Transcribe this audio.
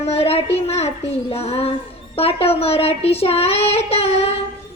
मराठी मातीला पाठव मराठी शाळेत.